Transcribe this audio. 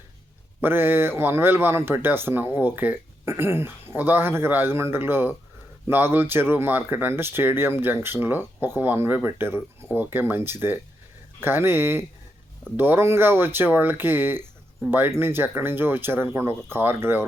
మరి వన్ వేలు మనం పెట్టేస్తున్నాం, ఓకే. ఉదాహరణకి రాజమండ్రిలో నాగుల చెరువు మార్కెట్ అంటే స్టేడియం జంక్షన్లో ఒక వన్ వే పెట్టారు, ఓకే, మంచిదే. కానీ దూరంగా వచ్చే వాళ్ళకి బయట నుంచి ఎక్కడి నుంచో వచ్చారనుకోండి, ఒక కార్ డ్రైవర్.